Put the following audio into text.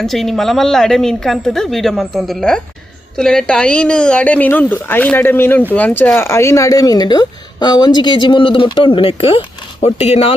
ಅಂಚ ಇನಿ ಮಲ ಮಲ್ಲ ಅಡೆ ಮೀನ್ ಕಾಂತದ ವೀಡಿಯೋ ಮಂತೊಂದುಲ್ಲ. ತುಲೆ ನೆಟ್ಟ 5 ಅಡೆ ಮೀನು ಉಂಟು, 5 ಅಡೆ ಮೀನು ಉಂಟು. ಅಂಚ 5 ಅಡೆ ಮೀನುಡು 1 ಕೆಜಿ 300 ಮುಟ್ಟ ಉಂಟು ನೆಕ್. ಒಟ್ಟಿಗೆ.